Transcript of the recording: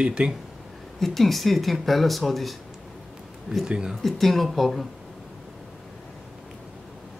Eating? Eating, still eating pellets, all this. Eating, Eating no problem.